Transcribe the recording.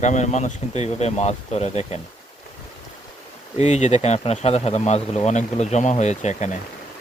গ্রামের মানুষ কিন্তু এইভাবে মাছ ধরে দেখেন। এই যে দেখেন আপনারা সাদা সাদা মাছগুলো অনেকগুলো জমা হয়েছে এখানে।